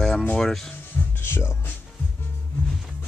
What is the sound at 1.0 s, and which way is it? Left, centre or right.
Music, left.